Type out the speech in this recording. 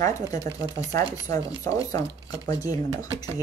Вот этот вот васаби с соевым соусом, как бы отдельно, да, хочу есть.